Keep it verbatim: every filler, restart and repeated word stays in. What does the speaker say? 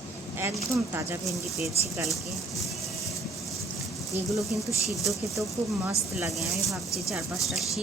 একদম তাজা ভেন্ডি পেয়েছি কালকে। এগুলো কিন্তু সিদ্ধ খেতেও খুব মস্ত লাগে। আমি ভাবছি চার পাঁচটা।